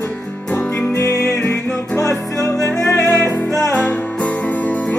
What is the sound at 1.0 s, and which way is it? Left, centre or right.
Music, left.